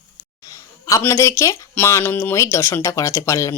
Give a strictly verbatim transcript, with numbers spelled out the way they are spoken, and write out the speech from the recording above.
আপনাদেরকে মা আনন্দময়ীর দর্শনটা করাতে পারলাম।